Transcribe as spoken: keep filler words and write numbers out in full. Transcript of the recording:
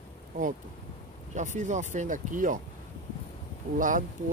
Pronto. Já fiz uma fenda aqui, ó. Um lado pro